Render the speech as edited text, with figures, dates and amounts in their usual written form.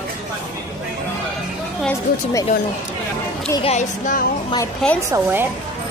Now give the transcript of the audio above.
Let's go to McDonald's. Okay guys, now my pants are wet.